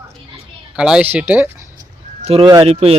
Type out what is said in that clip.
கலாய்ச்சிட்டு துரு அரிப்பு.